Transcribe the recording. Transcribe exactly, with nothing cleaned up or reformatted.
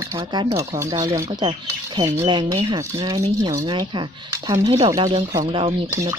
คะก้านดอกของดาวเรืองก็จะแข็งแรงไม่หักง่ายไม่เหี่ยวง่ายค่ะทำให้ดอกดาวเรืองของเรามีคุณ